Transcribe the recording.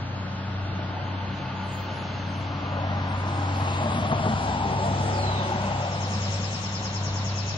(no speech)